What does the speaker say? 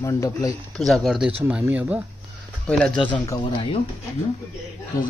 मण्डपलाई पूजा गर्दैछौँ हामी। अब पहिला जजङका ओरायो।